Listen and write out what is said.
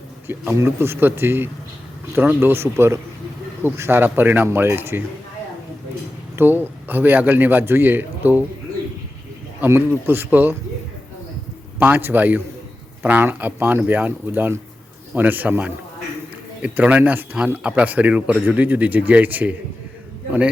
કે અમૃત પુષ્પથી ત્રણ દોષ ઉપર ખૂબ સારા પરિણામ મળે છે. તો હવે આગળની વાત જોઈએ તો અમૃત પુષ્પ પાંચ વાયુ, પ્રાણ, અપાન, વ્યાન, ઉદાન અને સમાન, એ ત્રણેયના સ્થાન આપણા શરીર ઉપર જુદી જુદી જગ્યાએ છે અને.